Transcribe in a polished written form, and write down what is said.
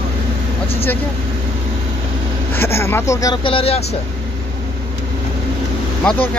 Ochingchi aka. Motor korobkalari yaxshi. Motor.